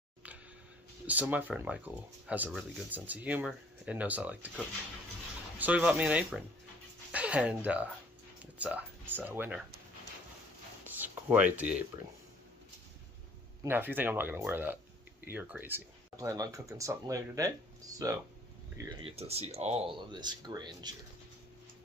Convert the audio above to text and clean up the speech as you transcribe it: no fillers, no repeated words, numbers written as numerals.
So my friend Michael has a really good sense of humor and knows I like to cook. So he bought me an apron, and it's a winner. It's quite the apron. Now, if you think I'm not going to wear that, you're crazy. I plan on cooking something later today, so you're going to get to see all of this grandeur.